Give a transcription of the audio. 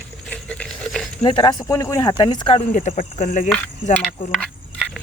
नाहीतर असं कोणी कोणी हातानेच काढून घेतं पटकन लगेच जमा करून.